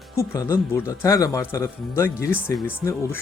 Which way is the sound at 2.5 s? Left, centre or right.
Centre.